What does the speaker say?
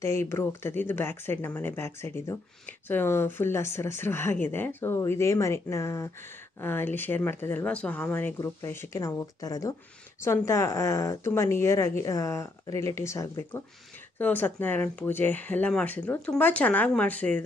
ಇಬ್ಬರು ಹೋಗ್ತಾಯಿದ್ವಿ. ಇದು ಬ್ಯಾಕ್ ಸೈಡ್, ನಮ್ಮ ಮನೆ ಬ್ಯಾಕ್ ಸೈಡ್ ಇದು. ಸೊ ಫುಲ್ ಹಸ್ರು ಹಸ್ರು ಆಗಿದೆ. ಸೊ ಇದೇ ಮನೆ ಇಲ್ಲಿ ಶೇರ್ ಮಾಡ್ತಾಯಿದ್ದೆ ಅಲ್ವಾ, ಸೊ ಆ ಮನೆ ಗೃಹ ಪ್ರವೇಶಕ್ಕೆ ನಾವು ಹೋಗ್ತಾ ಇರೋದು. ಸ್ವಂತ ತುಂಬ ನಿಯರಾಗಿ ರಿಲೇಟಿವ್ಸ್ ಆಗಬೇಕು. ಸೊ ಸತ್ಯನಾರಾಯಣ ಪೂಜೆ ಎಲ್ಲ ಮಾಡಿಸಿದ್ರು, ತುಂಬ ಚೆನ್ನಾಗಿ ಮಾಡಿಸಿದ್ರು.